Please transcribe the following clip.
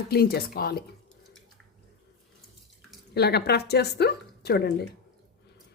Clean చేసుకోవాలి. ఇలాగ press చేస్తూ చూడండి.